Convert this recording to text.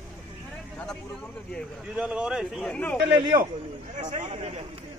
ले लियो।